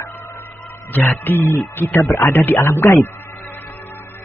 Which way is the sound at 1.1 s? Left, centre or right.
Left.